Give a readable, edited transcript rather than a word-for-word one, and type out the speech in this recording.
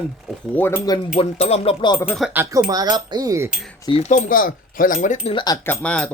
โอ้โหน้ำเงินวนตะล่อมรอบๆไปค่อยๆอัดเข้ามาครับนี่สีส้มก็ถอยหลังมานิดนึงแล้วอัดกลับมา